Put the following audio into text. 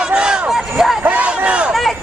Hell no!